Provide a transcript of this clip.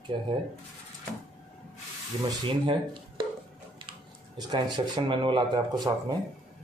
क्या है, ये मशीन है, इसका इंस्ट्रक्शन मैनुअल आता है आपको साथ में।